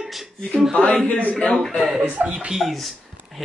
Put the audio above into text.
You can buy his EPs.